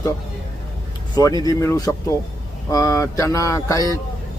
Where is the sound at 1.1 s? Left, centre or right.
Centre.